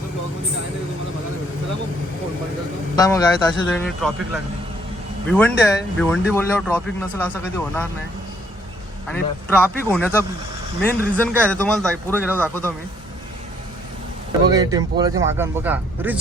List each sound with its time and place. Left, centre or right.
2.9 s a man's voice: centre
9.0 s speech: centre
14.5 s speech: centre